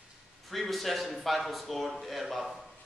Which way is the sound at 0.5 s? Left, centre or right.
Centre.